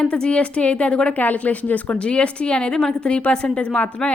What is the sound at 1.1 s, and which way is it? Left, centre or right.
Speech, left.